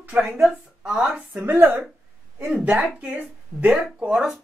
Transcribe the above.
Triangles are similar, in that case their